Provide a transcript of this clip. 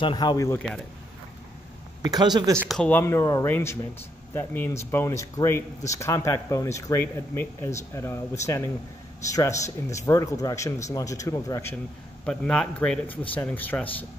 On how we look at it. Because of this columnar arrangement, that means bone is great, this compact bone is great at withstanding stress in this vertical direction, this longitudinal direction, but not great at withstanding stress